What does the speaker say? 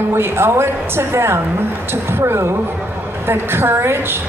We owe it to them to prove that courage.